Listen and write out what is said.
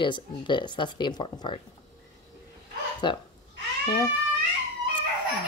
Is this. That's the important part. So, here.